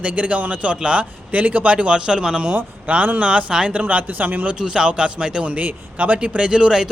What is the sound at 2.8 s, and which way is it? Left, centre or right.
Speech, right.